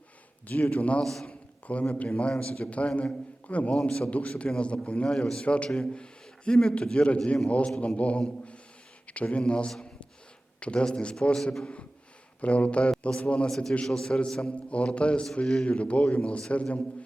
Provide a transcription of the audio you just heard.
діють у нас, коли ми приймаємо святі тайни, коли молимося, Дух Святий нас наповняє, освячує, і ми тоді радіємо Господом Богом, що Він нас в чудесний спосіб пригортає до свого найсвятішого серця, огортає своєю любов'ю, милосердям.